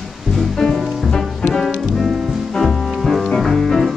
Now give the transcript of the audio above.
(no speech)